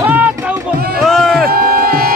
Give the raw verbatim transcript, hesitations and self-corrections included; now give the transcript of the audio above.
ओए।